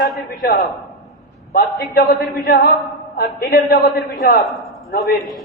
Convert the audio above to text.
বিষয় হোক, বাহ্যিক জগতের বিষয় হোক আর দিলের জগতের বিষয় হোক, নবীর।